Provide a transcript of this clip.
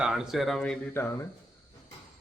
കാണിച്ചു തരാൻ വേണ്ടിയിട്ടാണ്.